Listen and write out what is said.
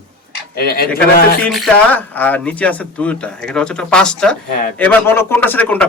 এখানে আছে তিনটা আর নিচে আছে দুইটা, এখানে হচ্ছে পাঁচটা। হ্যাঁ। এবার বলো কোনটা সাথে কোনটা।